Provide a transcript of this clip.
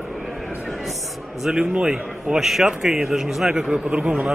С заливной площадкой, я даже не знаю, как ее по-другому назвать.